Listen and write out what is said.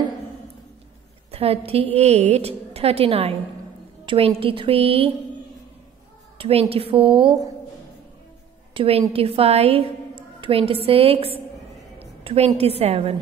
38, 39, 23, 24, 25, 26, 27.